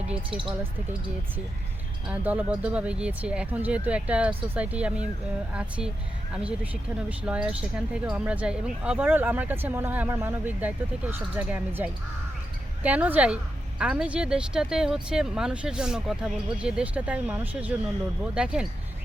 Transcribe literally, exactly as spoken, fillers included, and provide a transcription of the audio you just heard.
গিয়েছি, কলেজ থেকে গিয়েছি, দলবদ্ধভাবে গিয়েছি। এখন যেহেতু একটা সোসাইটি আমি আছি, আমি যেহেতু শিক্ষানবিশ লয়ার, সেখান থেকেও আমরা যাই। এবং ওভারঅল আমার কাছে মনে হয় আমার মানবিক দায়িত্ব থেকে এসব জায়গায় আমি যাই। কেন যাই? আমি যে দেশটাতে হচ্ছে মানুষের জন্য কথা বলবো, যে দেশটাতে আমি মানুষের জন্য লড়বো। দেখেন।